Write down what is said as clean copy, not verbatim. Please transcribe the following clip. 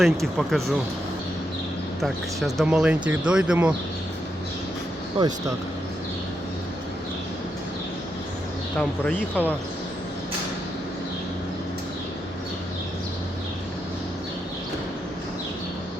Маленьких покажу. Так, зараз до маленьких дойдемо. Ось так. Там проїхала.